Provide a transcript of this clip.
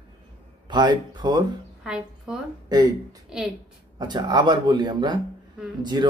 54 54 8 8। আচ্ছা, আবার বলি আমরা। 0।